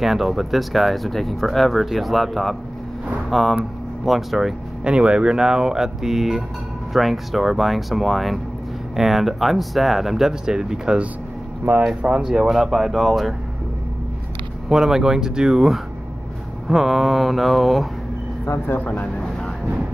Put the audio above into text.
Scandal, but this guy has been taking forever to get his laptop. Long story. Anyway, we are now at the drank store buying some wine, and I'm sad, I'm devastated because my Franzia went up by $1. What am I going to do? Oh no. It's on sale for $9.99.